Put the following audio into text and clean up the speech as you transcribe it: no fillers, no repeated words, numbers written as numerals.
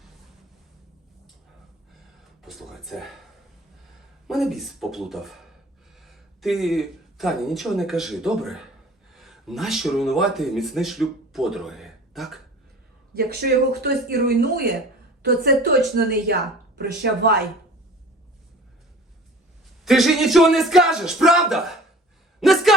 Послухай, це. Мене біс поплутав. Ти, Таня, нічого не кажи, добре? Нащо руйнувати міцний шлюб подруги, так? Якщо його хтось і руйнує, то це точно не я. Прощавай. Ти ж і нічого не скажеш, правда? Не скажеш!